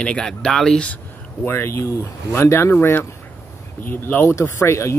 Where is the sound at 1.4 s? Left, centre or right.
Left.